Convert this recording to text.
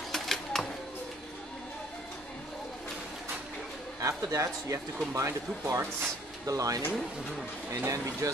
After that, you have to combine the two parts, the lining, and then we just